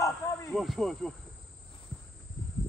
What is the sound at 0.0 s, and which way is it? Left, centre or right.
Wild animals, centre.